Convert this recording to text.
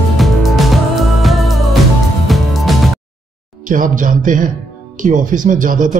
क्या आप जानते हैं कि ऑफिस में ज़्यादातर